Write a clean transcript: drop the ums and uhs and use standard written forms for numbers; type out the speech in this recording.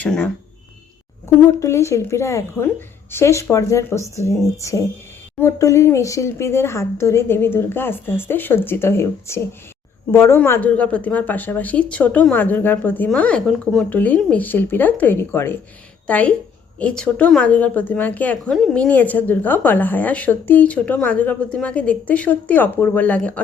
না। কুমোরটুলি শিল্পীরা এখন শেষ পর্যায়ের প্রস্তুতি নিচ্ছে। কুমোরটুলির মৃৎশিল্পীদের হাত ধরে দেবী দুর্গা আস্তে আস্তে সজ্জিত হয়ে উঠছে। বড় মা দুর্গা প্রতিমার পাশাপাশি ছোট মা দুর্গার প্রতিমা এখন কুমোরটুলির মৃৎশিল্পীরা তৈরি করে। তাই এই ছোট মা দুর্গার প্রতিমাকে এখন মিনিয়েচার দুর্গাও বলা হয়। আর সত্যি এই ছোট মা দুর্গার প্রতিমাকে দেখতে সত্যি অপূর্ব লাগে।